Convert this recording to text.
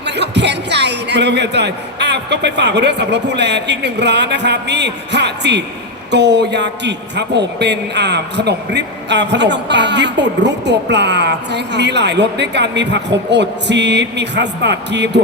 มันขับแค้นใจนะ มันก็ใจอ่ะก็ไปฝากไว้ด้วยสำหรับพูแลนด์อีกหนึ่งร้านนะครับ นี่ฮะจิโกยากิครับผมเป็นขนมริบขนมปังญี่ปุ่นรูปตัวปลา ใช่ค่ะ มีหลายรสด้วยกันมีผักขมอดชีส มีคัสตาร์ดครีมถั่ว